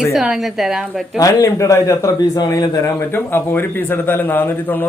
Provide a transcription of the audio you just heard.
Piece വേണമെങ്കിലും തരാൻ പറ്റും. അൺലിമിറ്റഡ് ആയിട്ട് എത്ര പീസ് വേണമെങ്കിലും തരാൻ പറ്റും. അപ്പോൾ ഒരു പീസ് എടുത്താലും 490.